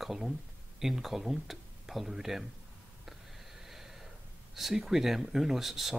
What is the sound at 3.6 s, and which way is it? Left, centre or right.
Snort, centre.